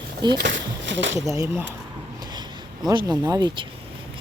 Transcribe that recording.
І викидаємо. Можна навіть.